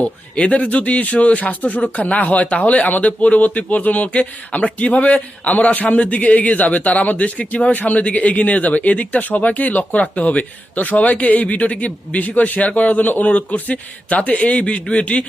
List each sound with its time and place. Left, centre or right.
0.0 s a man's voice: left
14.2 s a man's voice: centre